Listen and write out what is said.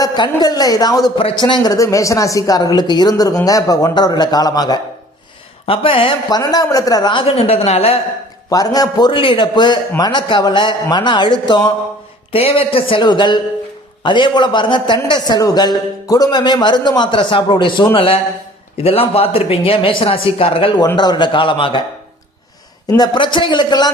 கண்களில் ஏதாவது பிரச்சனைங்கிறது மேஷராசிக்காரர்களுக்கு இருந்திருக்குங்க இப்போ 1.5 வருட காலமாக. அப்போ 12ஆம் இடத்துல ராகு நின்றதுனால பாருங்க, பொருள் இழப்பு, மனக்கவலை, மன அழுத்தம், தேவையற்ற செலவுகள், அதே போல் பாருங்க தண்ட செலவுகள், குடும்பமே மருந்து மாத்திரை சாப்பிடக்கூடிய சூழ்நிலை, இதெல்லாம் பார்த்துருப்பீங்க மேஷராசிக்காரர்கள் 1.5 வருட காலமாக. இந்த பிரச்சனைகளுக்கெல்லாம்.